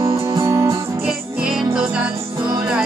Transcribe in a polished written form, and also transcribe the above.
Que siento tan sola.